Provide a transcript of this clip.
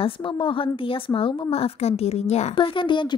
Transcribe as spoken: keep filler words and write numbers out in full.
Memohon Tias mau memaafkan dirinya. Bahkan Dian juga